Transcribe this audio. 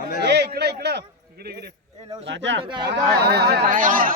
ए, इकडे इकडे राजा.